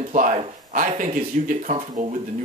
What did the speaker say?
Implied. I think as you get comfortable with the new